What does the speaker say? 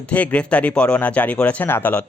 গ্রেফতারি পরোয়ানা জারি করেছেন আদালত।